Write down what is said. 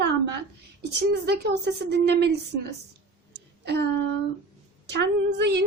Rağmen içinizdeki o sesi dinlemelisiniz. Kendinize yeni